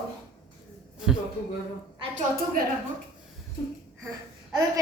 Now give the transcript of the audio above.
ચોથું ઘર. આ ચોથું ઘર હો. હવે.